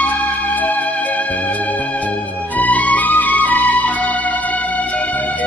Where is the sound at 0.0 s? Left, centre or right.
Left.